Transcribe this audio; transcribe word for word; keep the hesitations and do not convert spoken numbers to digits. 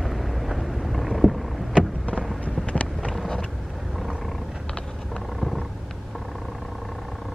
(no speech)